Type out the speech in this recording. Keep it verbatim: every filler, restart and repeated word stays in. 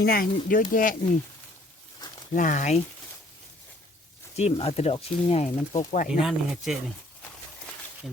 นี่นะเยอะแยะนี่ หลาย จิ้มเอาแต่ดอกชิ้นใหญ่มันปกไว้ นี่นะนี่เจ๊นี่